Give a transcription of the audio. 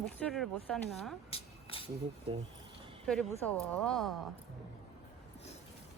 목줄을 못 샀나? 무섭다. 별이 무서워.